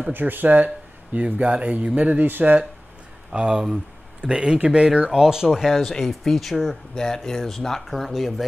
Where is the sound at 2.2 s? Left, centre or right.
Right.